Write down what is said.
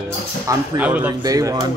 I'm pre-ordering day one.